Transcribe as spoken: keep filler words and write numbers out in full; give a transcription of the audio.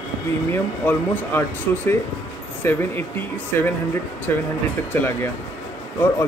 Premium almost आठ सौ से seven eighty, seven hundred, seven hundred तक चला गया। और।